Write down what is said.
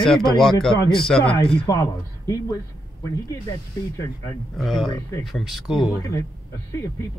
Have to walk up on his 7th side, he follows. He was, when he gave that speech on January 6th, from school. He's looking at a sea of people.